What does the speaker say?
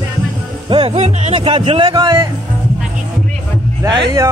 Eh, kuwi enek ganjele kok. Lah iya.